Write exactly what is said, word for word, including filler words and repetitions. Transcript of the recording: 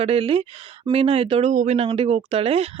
ಕಡೆಯಲ್ಲಿ ಮೀನಾ ಇದ್ದವಳು ಹೂವಿನ ಅಂಗಡಿಗೆ ಹೋಗ್ತಾಳೆ.